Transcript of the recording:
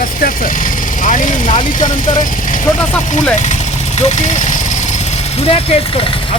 रस्त्याचं आणि नालीच्या नंतर छोटासा पूल आहे जो की जुन्या केजकडं.